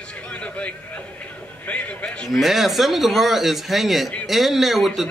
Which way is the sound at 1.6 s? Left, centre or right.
Left.